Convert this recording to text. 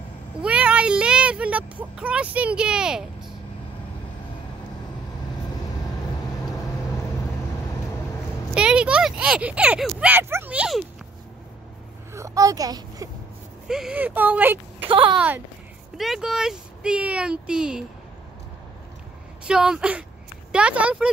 Where I live in the crossing gate. There he goes. Hey, hey, wait for me. Okay. Oh my god. There goes the AMT. So that's all for.